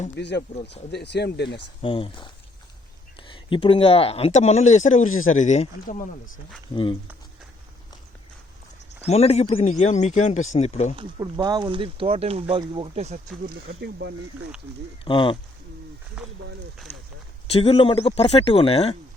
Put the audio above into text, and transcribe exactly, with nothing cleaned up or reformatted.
బీజాపూర్ వాళ్ళు సార్. అదే సేమ్ డేనే సార్. ఆ. ఇప్పుడు ఇంకా అంత మనలో చేశారు, ఎవరు చేశారు ఇది? అంత మనలే సార్. ఉమ్. మొన్నటికి ఇప్పుడు నీకేం మీకేమనిపిస్తుంది ఇప్పుడు? ఇప్పుడు బాగుంది తోట ఏమో బాగా. ఒకటే సార్, చిగుర్లు కటింగ్ బాగా నీట్గా వచ్చింది. ఆ. ఉమ్, చిగుర్లు బాగానే వస్తున్నాయి సార్. చిగుళ్ళు మటుకు పర్ఫెక్ట్గా ఉన్నాయా?